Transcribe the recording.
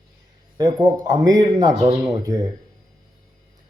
એ કોક અમીરના ઘરનો છે.